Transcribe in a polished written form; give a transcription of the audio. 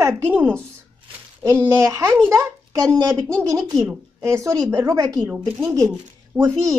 بجنيه ونص. الحامي ده كان ب 2 جنيه كيلو، sorry الربع كيلو ب 2 جنيه. وفي.